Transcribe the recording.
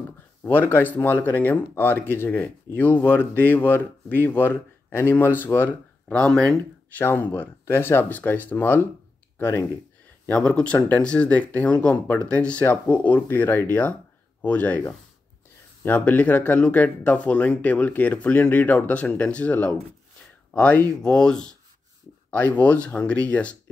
वर का इस्तेमाल करेंगे हम आर की जगह। You were, they were, we were, animals were, Ram and Shyam were. तो ऐसे आप इसका इस्तेमाल करेंगे। यहाँ पर कुछ सेंटेंसेस देखते हैं, उनको हम पढ़ते हैं, जिससे आपको और क्लियर आइडिया हो जाएगा। यहाँ पे लिख रखा है, look at the following table carefully and read out the sentences aloud. I was hungry